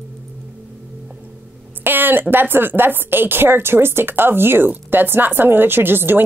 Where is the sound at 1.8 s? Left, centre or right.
Right.